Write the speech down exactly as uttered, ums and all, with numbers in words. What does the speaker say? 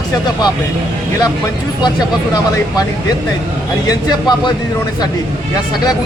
पक्षाचं पाप आहे. गेल्या पंचवीस वर्षापासून आम्हाला हे पाणी देत नाहीत आणि यांचे पाप जिरवण्यासाठी या सगळ्या.